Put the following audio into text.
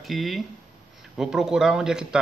Aqui, vou procurar onde é que tá.